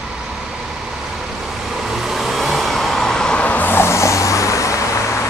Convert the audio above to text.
(no speech)